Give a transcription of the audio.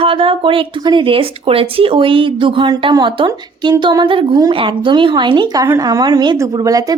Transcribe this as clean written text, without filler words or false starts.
খাওয়া দাওয়া করে একটুখানি রেস্ট করেছি ওই 2 ঘন্টা মতন, কিন্তু আমাদের ঘুম একদমই হয়নি, কারণ আমার মেয়ে দুপুরবেলাতে।